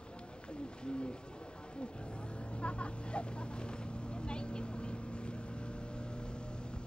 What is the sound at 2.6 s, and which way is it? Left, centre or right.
Vehicle, left.